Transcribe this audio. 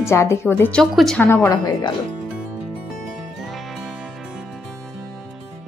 যা দেখে ওদের চক্ষু ছানা বড়া হয়ে গেল।